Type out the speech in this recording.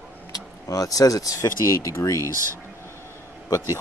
Well, it says it's 58 degrees, but the